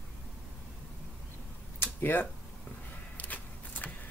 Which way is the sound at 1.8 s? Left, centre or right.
Left.